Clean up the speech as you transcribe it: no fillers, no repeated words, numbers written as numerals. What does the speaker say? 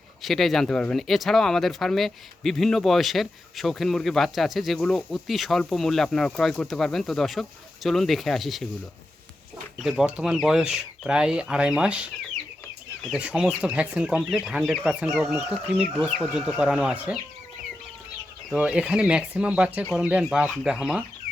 সেটাই জানতে পারবেন। এছাড়াও আমাদের ফার্মে বিভিন্ন বয়সের শৌখিন মুরগির বাচ্চা আছে, যেগুলো অতি স্বল্প মূল্যে আপনারা ক্রয় করতে পারবেন। তো দর্শক, চলুন দেখে আসি সেগুলো। এদের বর্তমান বয়স প্রায় 2.5 মাস। এদের সমস্ত ভ্যাকসিন কমপ্লিট, 100% রোগমুক্ত, কৃমির ডোজ পর্যন্ত করানো আছে। তো এখানে ম্যাক্সিমাম বাচ্চা কলম্বিয়ান বাফ ব্রাহ্মা।